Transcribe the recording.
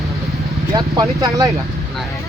यात पाणी चांगलं आहे का? नाही.